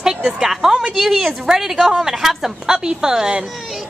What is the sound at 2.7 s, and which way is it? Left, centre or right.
Speech, centre.